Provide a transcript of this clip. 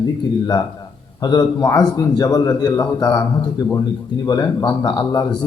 যিকরিল্লাহ। হযরত মুআজ বিন জাবাল রাদিয়াল্লাহু তাআলা আনহু থেকে বর্ণিত, তিনি বলেন, বান্দা আল্লাহর